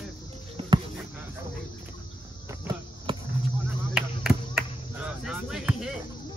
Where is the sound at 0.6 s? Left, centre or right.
Right.